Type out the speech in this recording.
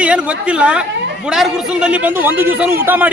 ಏನು ಗೊತ್ತಿಲ್ಲ. ಗುಡಾರ್ ಗುಡಿಸಲದಲ್ಲಿ ಬಂದು ಒಂದು ದಿವಸನೂ ಊಟ ಮಾಡಿ.